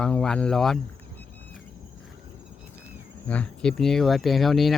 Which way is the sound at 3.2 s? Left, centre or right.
Centre.